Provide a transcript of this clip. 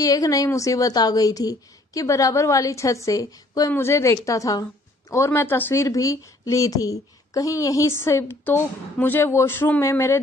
एक नई मुसीबत आ गई थी कि बराबर वाली छत से कोई मुझे देखता था और मैं तस्वीर भी ली थी। कहीं यहीं से तो मुझे वॉशरूम में मेरे।